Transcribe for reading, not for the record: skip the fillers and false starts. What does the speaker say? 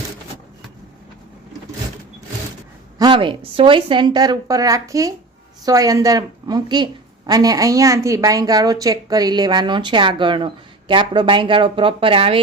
હવે સોય સેન્ટર ઉપર રાખી, સોય અંદર મૂકી અને અહીંયાથી બાંયગાળો ચેક કરી લેવાનો છે આગળનો, કે આપણો બાંયગાળો પ્રોપર આવે.